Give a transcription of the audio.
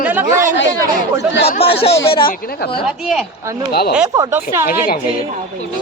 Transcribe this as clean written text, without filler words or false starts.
पप्पा असे उभे राहा. ए फोटो.